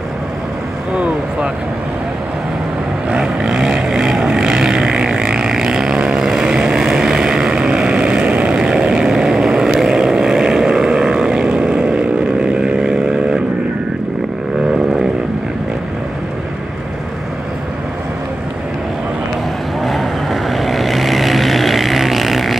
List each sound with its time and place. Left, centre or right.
0.9 s speech: right
3.1 s vehicle: centre
19.8 s vehicle: centre